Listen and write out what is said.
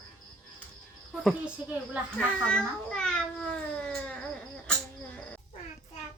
কোথেকে শিখে এগুলা হামা খাবো না।